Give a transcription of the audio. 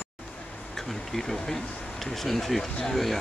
Konditori, det er sådan set lige, hvad jeg